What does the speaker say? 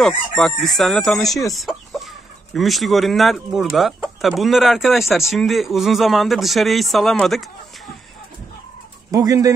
Yok. Bak biz seninle tanışıyoruz. Gümüş ligorinler burada. Tabi bunları arkadaşlar şimdi uzun zamandır dışarıya hiç salamadık. Bugün de